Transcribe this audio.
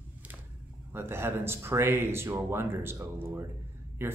Let the heavens praise your wonders, O Lord, your